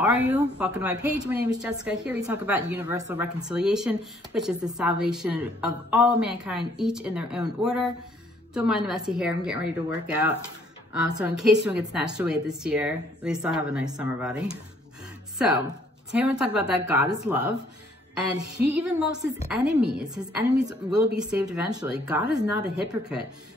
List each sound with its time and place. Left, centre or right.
0.0 s a woman's voice: centre
19.5 s a woman's voice: centre